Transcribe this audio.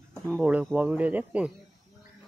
भोले को वीडियो देखी।